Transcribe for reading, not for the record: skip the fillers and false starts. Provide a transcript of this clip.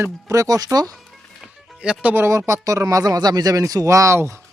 পুরো কষ্ট, এত বড় বড় পাথরের মাঝে মাঝে আমি যাবে নিছি। ওয়াও।